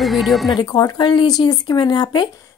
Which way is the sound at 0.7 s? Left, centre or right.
Left.